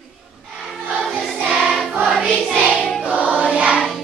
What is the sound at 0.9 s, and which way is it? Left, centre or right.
Choir, centre.